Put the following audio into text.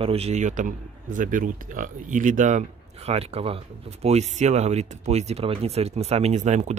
Запорожья ее там заберут, или до Харькова. В поезд села, говорит, в поезде проводница говорит, мы сами не знаем, куда.